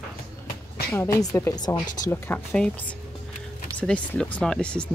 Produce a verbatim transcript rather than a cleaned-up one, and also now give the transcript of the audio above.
Oh, these are the bits I wanted to look at, Phoebes. So this looks like this is